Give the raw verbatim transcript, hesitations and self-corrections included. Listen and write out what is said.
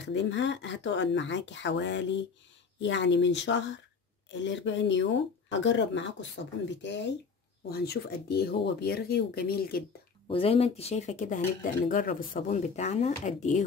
استخدمها هتقعد معاكي حوالي يعني من شهر لأربعين يوم. هجرب معاكم الصابون بتاعي وهنشوف قد إيه هو بيرغي وجميل جدا. وزي ما انت شايفه كده هنبدأ نجرب الصابون بتاعنا قد إيه.